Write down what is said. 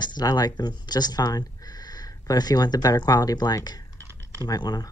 I like them just fine. But if you want the better quality blank, you might want to